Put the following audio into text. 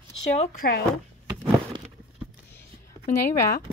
Sheryl Crow, Reneé Rapp.